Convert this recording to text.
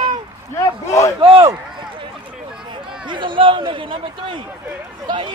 Yeah, boy. Go. He's a little nigga, number 3.